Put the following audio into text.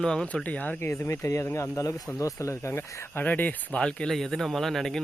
பண்ணுவாங்கன்னு சொல்லிட்டு யாருக்கும் எதுவுமே தெரியாதுங்க. அந்த அளவுக்கு சந்தோஷத்தில் இருக்காங்க. அடடே, வாழ்க்கையில் எது நம்மளாம் நினைக்கணும்.